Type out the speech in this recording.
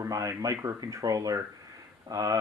My microcontroller.